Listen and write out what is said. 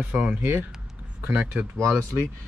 Phone here, connected wirelessly.